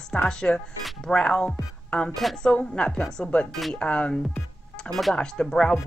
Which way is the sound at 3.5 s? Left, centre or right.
Centre.